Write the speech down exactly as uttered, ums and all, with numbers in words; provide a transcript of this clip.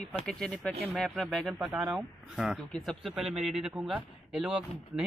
पके चाहे नहीं पके, मैं अपना बैगन पका रहा हूँ। हाँ। क्योंकि सबसे पहले मैं रेडी रखूंगा। ये लोग नहीं।